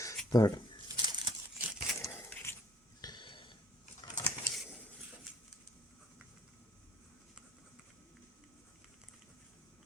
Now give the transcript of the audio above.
Так.